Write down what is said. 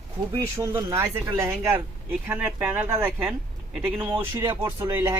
খুবই সুন্দর নাইস একটা লেহেঙ্গার। এখানের প্যানেলটা দেখেন, এটা কিন্তু মৌসুরিয়া পড়ছিল এই।